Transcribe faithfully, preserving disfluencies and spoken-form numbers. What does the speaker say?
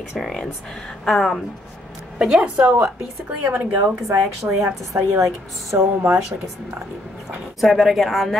Experience. Um, but yeah, so basically I'm gonna go because I actually have to study like so much, like it's not even funny. So I better get on that.